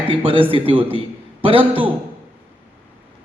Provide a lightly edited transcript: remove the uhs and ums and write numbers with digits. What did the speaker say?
ती परिस्थिती होती, परंतु.